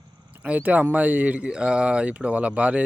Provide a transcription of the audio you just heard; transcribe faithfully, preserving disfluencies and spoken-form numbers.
అయితే అమ్మాయి ఇప్పుడు వాళ్ళ భార్య.